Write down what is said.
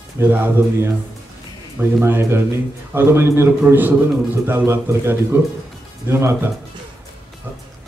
मेरो आदरणीय, मैले माया गर्ने, अझ मैले मेरो प्रड्युसर पनि हुनुहुन्छ, दाल भात तरकारीको निर्माता।